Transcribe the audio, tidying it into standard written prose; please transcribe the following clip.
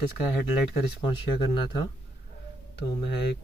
इसका हेडलाइट का response share करना था, तो मैं एक।